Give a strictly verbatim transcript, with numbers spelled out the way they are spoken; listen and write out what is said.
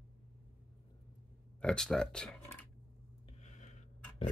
That's that.